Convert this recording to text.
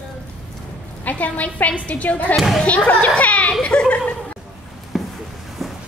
I tell my friends the Joker came from Japan.